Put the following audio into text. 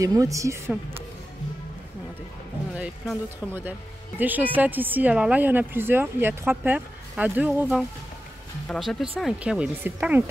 Des motifs. Regardez, on avait plein d'autres modèles. Des chaussettes ici. Alors là, il y en a plusieurs. Il y a 3 paires à 2,20 €. Alors j'appelle ça un K-way, mais c'est pas un